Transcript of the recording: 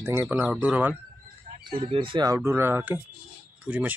देंगे अपन आउटडोर वाल थोड़ी देर से आउटडोर लगा के पूरी मशीन।